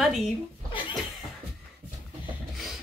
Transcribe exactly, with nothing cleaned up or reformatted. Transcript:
Muddy.